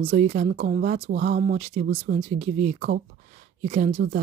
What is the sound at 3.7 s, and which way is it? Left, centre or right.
Speech, right.